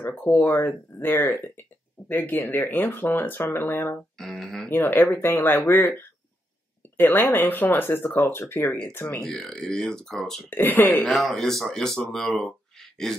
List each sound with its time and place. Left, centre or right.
0.0 s speech: left
4.2 s speech: centre
4.6 s speech: left
9.2 s speech: centre
10.5 s speech: left
11.1 s speech: centre
12.3 s a sound: centre